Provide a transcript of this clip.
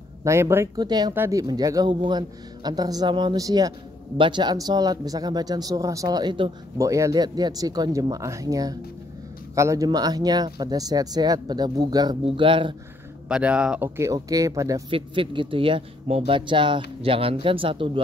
Nah, yang berikutnya yang tadi, menjaga hubungan antar sesama manusia. Bacaan sholat, misalkan bacaan surah sholat itu, mbok ya lihat-lihat sikon jemaahnya. Kalau jemaahnya pada sehat-sehat, pada bugar-bugar, pada oke-oke, pada fit-fit gitu ya, mau baca jangankan 1-2